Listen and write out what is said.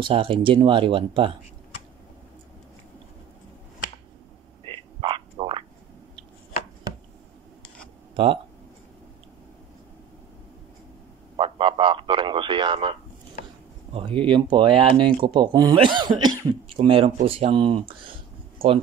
Sa akin, January 1 pa. Eh, backdoor. Pa? Pagbabacktoorin ko si Yama. Oh, yun po. Ay, anuin ko po kung meron po siyang.